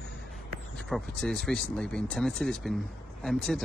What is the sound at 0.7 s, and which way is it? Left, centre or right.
A man's voice, centre.